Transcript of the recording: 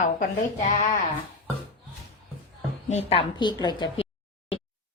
ากันด้วยจ้า นี่ตำพริกเลยจ้ะพี่